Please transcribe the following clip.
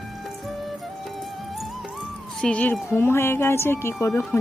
সিজির ঘুম হয়ে গেছে, কি করবে।